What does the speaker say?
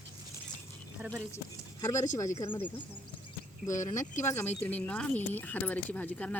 हरभऱ्याची. हरभऱ्याची भाजी करणार आहे का? बरं, नक्की बघा मैत्रिणींना, आम्ही हरभऱ्याची भाजी करणार.